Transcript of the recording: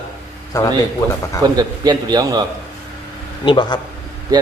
สำหรับเลขปู่ตาปะขาว เพิ่นก็เปลี่ยนตัวเดียวหรอก นี่บอกครับ